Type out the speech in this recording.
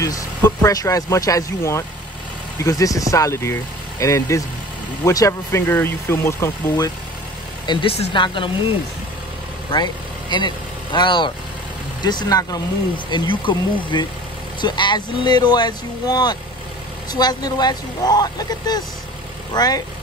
Just put pressure as much as you want, because this is solid here. And then this, whichever finger you feel most comfortable with. And this is not gonna move, right? And this is not gonna move, and you can move it to as little as you want. To as little as you want. Look at this, right?